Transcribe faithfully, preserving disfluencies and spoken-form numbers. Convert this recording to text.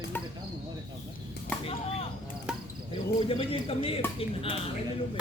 โอ้โหจะมายืนตรงนี้กินหาอะไรไม่รู้.